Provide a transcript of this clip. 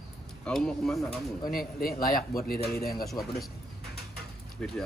Kamu mau kemana kamu? Oh, ini layak buat lidah-lidah yang nggak suka pedes. Beda.